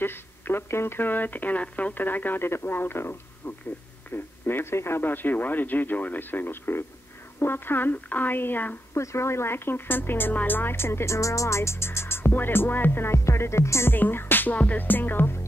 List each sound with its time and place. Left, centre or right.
0.0 s speech: left
4.7 s speech: left
5.0 s speech: left
8.9 s speech: left
12.3 s speech: left
13.2 s speech: left
13.9 s music: left
14.5 s music: left
14.8 s speech: left